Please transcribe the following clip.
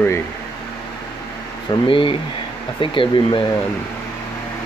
For me, I think every man.